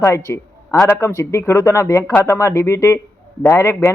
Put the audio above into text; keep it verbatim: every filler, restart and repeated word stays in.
થાય છે. આ રકમ સીધી ખેડૂતોના બેંક ખાતામાં ડીબીટી, ડાયરેક્ટ.